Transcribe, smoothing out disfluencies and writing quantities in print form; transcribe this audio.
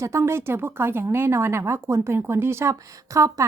จะต้องได้เจอพวกเขาอย่างแน่นอนนะว่าคุณเป็นคนที่ชอบเข้าป่า